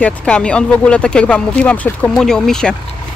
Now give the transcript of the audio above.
Kwiatkami. On w ogóle, tak jak Wam mówiłam, przed komunią mi się